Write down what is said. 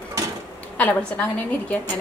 അല്ല, വെളിച്ചെണ്ണ അങ്ങനെ തന്നെ ഇരിക്കുക. ഞാൻ